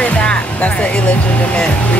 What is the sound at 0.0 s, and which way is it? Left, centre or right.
Music, left.